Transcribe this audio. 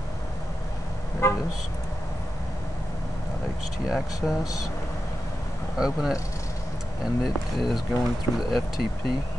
There it is. .htaccess. Open it, and it is going through the FTP.